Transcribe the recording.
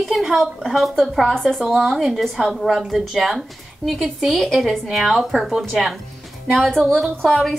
You can help the process along and just help rub the gem. And you can see it is now a purple gem. Now it's a little cloudy.